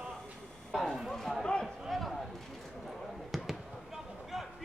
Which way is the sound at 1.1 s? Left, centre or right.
Centre.